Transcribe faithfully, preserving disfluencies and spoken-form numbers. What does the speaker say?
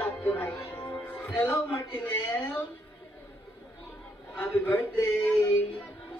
Hello, Martinel. Happy birthday.